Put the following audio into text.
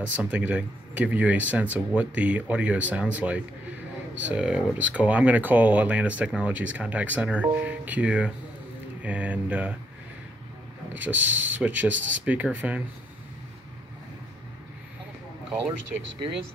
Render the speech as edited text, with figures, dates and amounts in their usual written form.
Something to give you a sense of what the audio sounds like. So we'll just call, I'm going to call Atlantis Technologies Contact Center Q, and let's just switch this to speakerphone. Callers to experience.